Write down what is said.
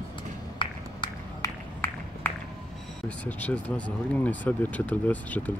Prvi set 6-2 za Ognjena i sad je 40-40.